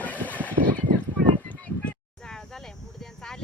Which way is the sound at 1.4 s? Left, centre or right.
Left.